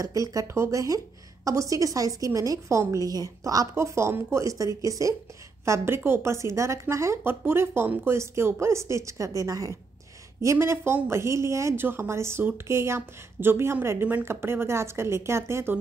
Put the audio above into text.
Circle cut हो गए हैं। अब उसी के साइज़ की मैंने एक फॉर्म ली है। तो आपको फॉर्म को इस तरीके से फैब्रिक को ऊपर सीधा रखना है और पूरे फॉर्म को इसके ऊपर स्टिच कर देना है। ये मैंने फॉर्म वही लिया है जो हमारे सूट के या जो भी हम रेडीमेड कपड़े वगैरह आजकल लेके आते हैं तो।